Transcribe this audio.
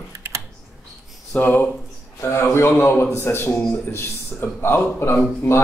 So we all know what the session is about, but my